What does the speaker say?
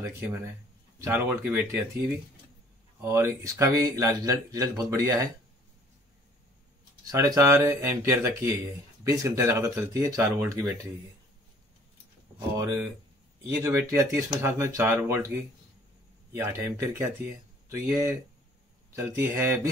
रखी है मैंने, 4 वोल्ट की बैटरी आती है भी, और इसका भी इलाज रिजल्ट बहुत बढ़िया है। 4.5 एम्पियर तक की है ये, 20 घंटे लगातार चलती है, 4 वोल्ट की बैटरी है। और ये जो बैटरी आती है इसमें साथ में 4 वोल्ट की, ये 8 एम्पियर की आती है, तो ये चलती है।